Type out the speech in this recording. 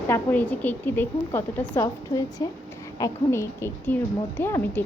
তারপর এই যে কেকটি দেখুন কতটা সফট হয়েছে। এখন এই কেকটির মধ্যে আমি